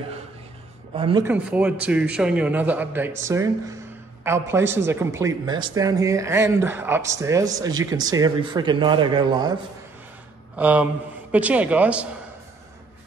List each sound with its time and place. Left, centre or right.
0.9 s a man's voice: centre